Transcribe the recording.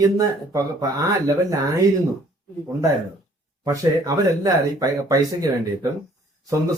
ആ ലെവലിലായിരുന്നു ഉണ്ടായിരുന്നത്. പക്ഷെ അവരെല്ലാവരും ഈ പൈസയ്ക്ക് വേണ്ടിയിട്ടും സ്വന്തം.